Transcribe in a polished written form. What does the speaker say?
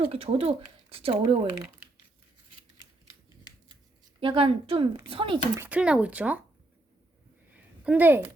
이렇게 저도 진짜 어려워요. 약간 좀 선이 지금 비틀나고 있죠? 근데.